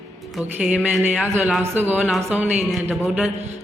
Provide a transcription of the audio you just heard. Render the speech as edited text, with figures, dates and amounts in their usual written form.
Okay မဲနေရဆိုလောက်စုကိုနောက်ဆုံးနေနဲ့တပုတ်။